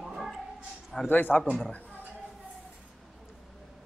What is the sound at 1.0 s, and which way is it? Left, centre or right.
Speech, left.